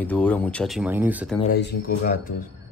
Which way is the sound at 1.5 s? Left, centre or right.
Left.